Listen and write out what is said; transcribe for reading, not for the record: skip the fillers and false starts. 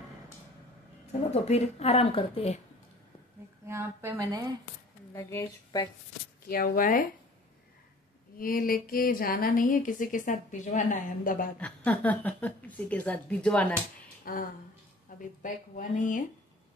चलो तो फिर आराम करते हैं। यहाँ पे मैंने लगेज पैक किया हुआ है, ये लेके जाना नहीं है, किसी के साथ भिजवाना है अहमदाबाद। किसी के साथ भिजवाना है। हाँ, अभी पैक हुआ नहीं है।